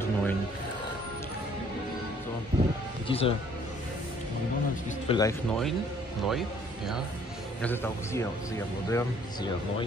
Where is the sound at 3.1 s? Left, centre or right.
Left.